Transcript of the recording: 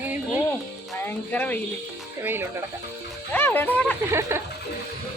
ഓ, ഭയങ്കര വെയില്. വെയിലുണ്ട് കിടക്കാം. വേണ്ട വേണ്ട.